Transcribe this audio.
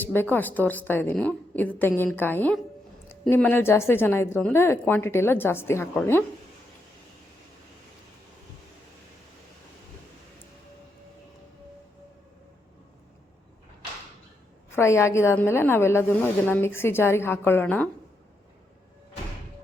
ಎಷ್ಟು ಬೇಕೋ ಅಷ್ಟು ತೋರಿಸ್ತಾ ಇದ್ದೀನಿ. ಇದು ತೆಂಗಿನಕಾಯಿ. ನಿಮ್ಮ ಮನೇಲಿ ಜಾಸ್ತಿ ಜನ ಇದ್ದರು ಅಂದರೆ ಕ್ವಾಂಟಿಟಿ ಎಲ್ಲ ಜಾಸ್ತಿ ಹಾಕ್ಕೊಳ್ಳಿ. ಫ್ರೈ ಆಗಿದಾದಮೇಲೆ ನಾವೆಲ್ಲದನ್ನು ಇದನ್ನು ಮಿಕ್ಸಿ ಜಾರಿಗೆ ಹಾಕ್ಕೊಳ್ಳೋಣ.